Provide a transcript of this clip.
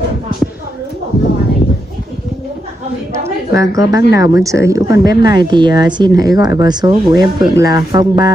Vâng, có bác nào muốn sở hữu con bếp này thì xin hãy gọi vào số của em Phượng là 03.